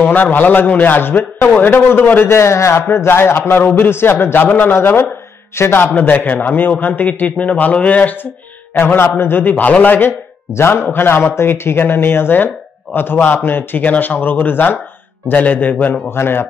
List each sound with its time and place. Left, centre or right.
0.0 s a man's voice: left
2.2 s a man's voice: left
8.7 s a man's voice: left
10.5 s a man's voice: left
16.1 s a man's voice: left